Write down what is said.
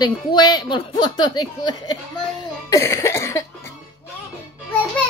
Deng kue, belum foto deng kue.